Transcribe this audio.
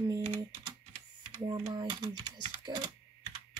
Me for my huge fist go.